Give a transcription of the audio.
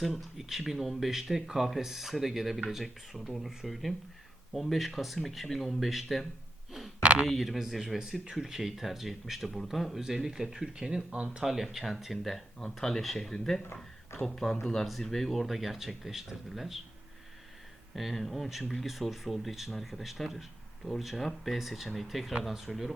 2015'te KPSS'de gelebilecek bir soru, onu söyleyeyim. 15 Kasım 2015'te G20 zirvesi Türkiye'yi tercih etmişti burada. Özellikle Türkiye'nin Antalya kentinde, Antalya şehrinde toplandılar. Zirveyi orada gerçekleştirdiler. Onun için bilgi sorusu olduğu için arkadaşlar doğru cevap B seçeneği. Tekrardan söylüyorum.